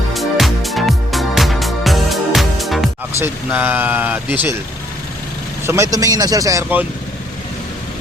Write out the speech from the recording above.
Accent na diesel. So may tumingin na sir sa aircon.